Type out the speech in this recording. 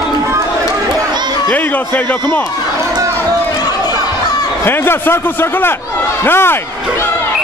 There you go, Sergio. Come on. Hands up, circle, circle up. 9.